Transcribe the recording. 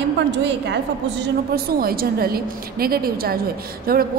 એમ પણ જોઈએ કે આલ્ફા પોઝિશન ઉપર શું હોય? Generally negative charge હોય. જો આપણે